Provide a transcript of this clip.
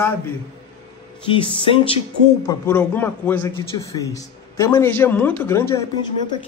Sabe que sente culpa por alguma coisa que te fez. Tem uma energia muito grande de arrependimento aqui.